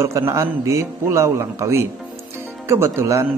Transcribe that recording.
Berkenaan di Pulau Langkawi. Kebetulan.